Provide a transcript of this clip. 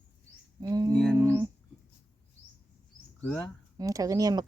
เนียน เกลือ เขาก็เนียนมะ